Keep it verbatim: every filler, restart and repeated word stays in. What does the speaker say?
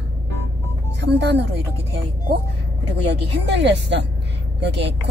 삼 단으로 이렇게 되어 있고, 그리고 여기 핸들 열선, 여기 에코.